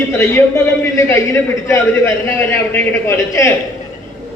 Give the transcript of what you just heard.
ത്രയ്യംബകം വില്ല് കയ്യിൽ പിടിച്ച അവര് വരണവരെ അവിടെ ഇങ്ങോട്ട് കൊലച്ച്.